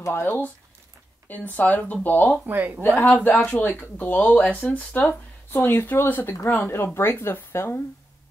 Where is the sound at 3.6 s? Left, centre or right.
Left.